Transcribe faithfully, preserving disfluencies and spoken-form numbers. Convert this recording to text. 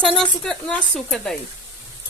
No açúcar, no açúcar daí.